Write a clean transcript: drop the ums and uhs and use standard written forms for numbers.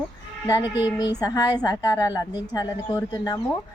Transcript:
దానికి మీ సహాయ సహకారాలు అందించాలని కోరుతున్నాము.